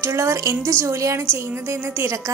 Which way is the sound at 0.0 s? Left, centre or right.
Right.